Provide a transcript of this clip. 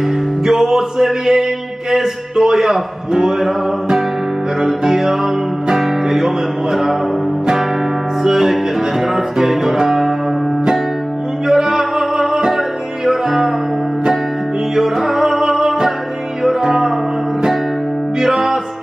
Yo sé bien que estoy afuera, pero el día que yo me muera, sé que tendrás que llorar, llorar, llorar, llorar, llorar. Dirás.